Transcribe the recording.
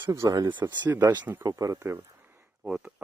Взагалі це всі дачні кооперативи. От.